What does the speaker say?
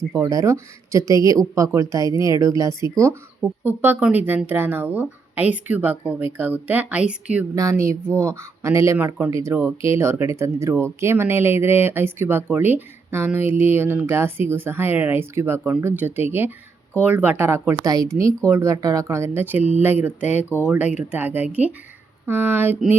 Powder ಜೊತೆಗೆ ಉಪ್ಪು ಹಾಕ್ಕೊಳ್ತಾ ಇದ್ದೀನಿ ಎರಡು ಗ್ಲಾಸಿಗೂ. ಉಪ್ಪು ಹಾಕ್ಕೊಂಡಿದ್ದ ನಂತರ ನಾವು ಐಸ್ ಕ್ಯೂಬ್ ಹಾಕೋಬೇಕಾಗುತ್ತೆ. ಐಸ್ ಕ್ಯೂಬ್ನ ನೀವು ಮನೆಯಲ್ಲೇ ಮಾಡ್ಕೊಂಡಿದ್ರು ಓಕೆ, ಇಲ್ಲ ಹೊರಗಡೆ ತಂದಿದ್ರು ಓಕೆ. ಮನೆಯಲ್ಲೇ ಇದ್ದರೆ ಐಸ್ ಕ್ಯೂಬ್ ಹಾಕ್ಕೊಳ್ಳಿ. ನಾನು ಇಲ್ಲಿ ಒಂದೊಂದು ಗ್ಲಾಸಿಗೂ ಸಹ ಎರಡು ಐಸ್ ಕ್ಯೂಬ್ ಹಾಕ್ಕೊಂಡು ಜೊತೆಗೆ ಕೋಲ್ಡ್ ವಾಟರ್ ಹಾಕ್ಕೊಳ್ತಾ ಇದ್ದೀನಿ. Cold water ಹಾಕೊಳ್ಳೋದ್ರಿಂದ ಚಿಲ್ಲಾಗಿರುತ್ತೆ, ಕೋಲ್ಡಾಗಿರುತ್ತೆ. ಹಾಗಾಗಿ.